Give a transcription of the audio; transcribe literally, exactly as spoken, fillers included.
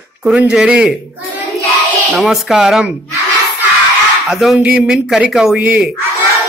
కురుంజరి నమస్కారం. అదొంగి మిన్ కరికౌయి.